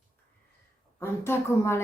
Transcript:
Mam taką.